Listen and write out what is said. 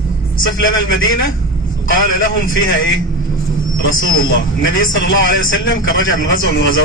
صف لنا المدينة، قال لهم فيها إيه؟ رسول الله. النبي صلى الله عليه وسلم كان راجع من غزوة من الغزوات.